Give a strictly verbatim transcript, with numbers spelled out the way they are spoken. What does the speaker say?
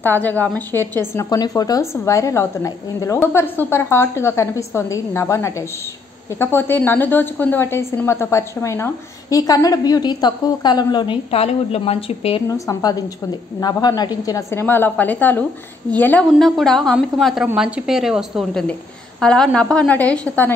తాజాగా ఆమె షేర్ చేసిన కొన్ని ఫొటోస్ వైరల్ అవుతున్నాయి. ఇందులో super super hot గా కనిపిస్తోంది నభా నటేష్. ఇకపోతే నన్ను దోచుకుందు అంటే సినిమాతో పరిచయమైన ఈ కన్నడ బ్యూటీ తక్కువ కాలంలోనే టాలీవుడ్లో మంచి పేరును సంపాదించుకుంది. నభా నటించిన సినిమాల ఫలితాలు ఎలా ఉన్నా కూడా ఆమెకు మాత్రం మంచి పేరే వస్తూ ఉంటుంది. అలా నభా నటేష్ తన